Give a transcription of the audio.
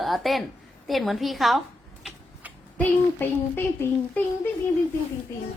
เต้น เต้นเหมือนพี่เขา ติงติงติงติงติงติงติงติงติงติงติง